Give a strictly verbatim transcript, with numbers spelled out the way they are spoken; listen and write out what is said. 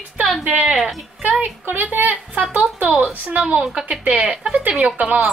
きたんで、一回これで砂糖とシナモンかけて食べてみようかな。